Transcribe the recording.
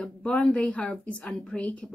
The bond they have is unbreakable.